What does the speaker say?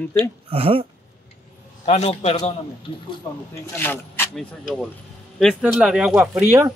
Ajá. Ah, no, perdóname, discúlpame, te hice mal, me hice yo bola. Esta es la de agua fría.